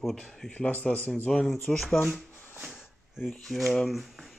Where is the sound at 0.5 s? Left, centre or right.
Left.